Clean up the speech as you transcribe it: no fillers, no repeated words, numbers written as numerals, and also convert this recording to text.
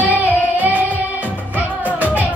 Hey.